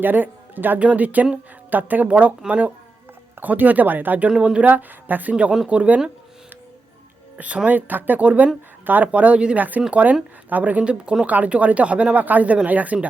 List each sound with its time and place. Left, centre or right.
0.0 s speech: right
0.8 s speech: right
4.3 s speech: right
5.3 s speech: right
7.3 s speech: right
9.6 s speech: right